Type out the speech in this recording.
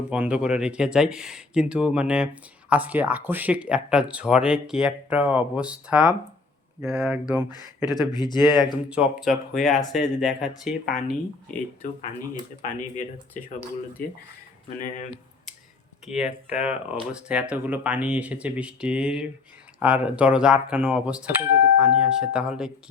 বন্ধ করে রেখে যাই। কিন্তু মানে আজকে আকস্মিক একটা ঝড়ে কি একটা অবস্থা, একদম এটা তো ভিজে একদম চপচপ হয়ে আছে। যে দেখাচ্ছি পানি, এই তো পানি, এই যে পানি বের হচ্ছে সবগুলো দিয়ে। মানে কি একটা অবস্থা, এতগুলো পানি এসেছে বৃষ্টির, আর দরজা আটকানো অবস্থাতে যদি পানি আসে তাহলে কি।